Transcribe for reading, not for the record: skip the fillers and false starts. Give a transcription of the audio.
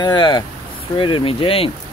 Yeah, shredded me jeans.